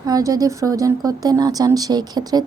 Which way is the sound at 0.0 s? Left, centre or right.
Centre.